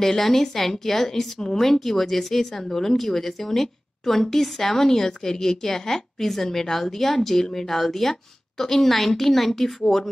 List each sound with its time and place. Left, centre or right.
0.0 s a woman's voice: centre
1.4 s speech: centre
1.7 s a woman's voice: centre